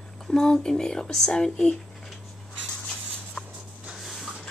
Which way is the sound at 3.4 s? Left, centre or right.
Left.